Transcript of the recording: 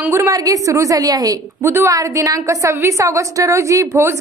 मार्गे सुरू झाली आहे. बुधवार दिनांक 26 ऑगस्ट रोजी भोज.